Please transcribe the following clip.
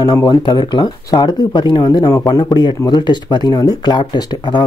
நம்ம வந்து தவிர்க்கலாம். ஸோ அடுத்து பார்த்தீங்கன்னா வந்து நம்ம பண்ணக்கூடிய முதல் டெஸ்ட் பார்த்தீங்கன்னா வந்து கிளாப் டெஸ்ட். அதாவது